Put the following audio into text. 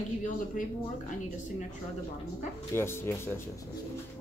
I give you all the paperwork. I need a signature at the bottom, okay? Yes.